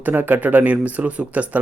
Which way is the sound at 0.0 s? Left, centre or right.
Right.